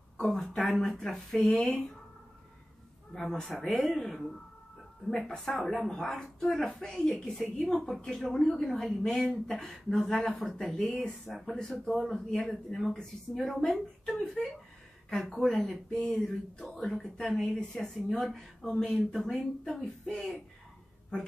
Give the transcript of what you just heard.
¿Cómo está nuestra fe? Vamos a ver. El mes pasado hablamos harto de la fe y aquí seguimos porque es lo único que nos alimenta, nos da la fortaleza. Por eso todos los días le tenemos que decir: Señor, aumenta mi fe. Calcúlale Pedro y todos los que están ahí decía: Señor, aumenta, aumenta mi fe. Porque